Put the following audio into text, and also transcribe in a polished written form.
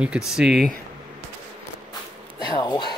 You could see how